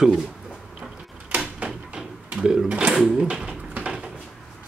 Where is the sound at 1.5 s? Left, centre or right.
Centre.